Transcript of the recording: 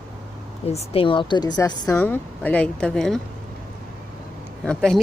Eles têm uma autorização, olha aí, tá vendo? Uma permissão.